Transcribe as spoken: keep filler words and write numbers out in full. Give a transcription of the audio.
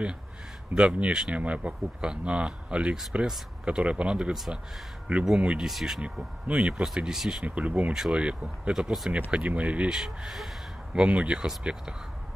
Давнешняя моя покупка на AliExpress, которая понадобится любому E D C-шнику. Ну и не просто E D C-шнику, любому человеку. Это просто необходимая вещь во многих аспектах.